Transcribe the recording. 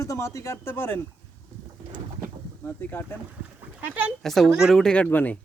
তো মাটি কাটতে পারেন, মাটি কাটেন। কাটেন। আচ্ছা, উপরে উঠে কাটবানি।